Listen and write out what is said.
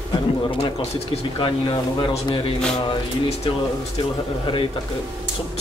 Jenom, Romane, klasický zvykání na nové rozměry, na jiný styl hry, tak co